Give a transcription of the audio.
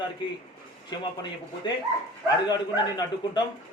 గారికి క్షమాపణ చెప్పకపోతే అడుగు అడుగున నిన్ను అడ్డుకుంటాం.